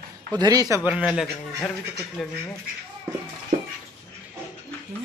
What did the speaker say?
उधर ही सब बर्नर लग रहे हैं, इधर भी तो कुछ लगेंगे।